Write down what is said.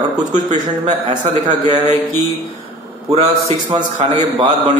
और कुछ कुछ पेशेंट में ऐसा देखा गया है कि पूरा 6 मंथ्स खाने के बाद।